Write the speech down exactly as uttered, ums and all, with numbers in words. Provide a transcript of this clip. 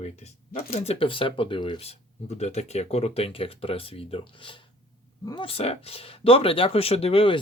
Да, в принципі, все подивився. Буде таке коротеньке експрес-відео. Ну, все. Добре, дякую, що дивились.